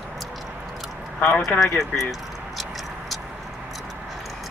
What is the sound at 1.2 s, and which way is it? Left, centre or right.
Speech, left.